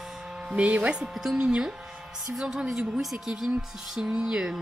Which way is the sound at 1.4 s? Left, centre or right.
Centre.